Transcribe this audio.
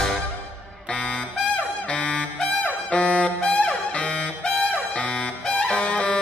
(no speech)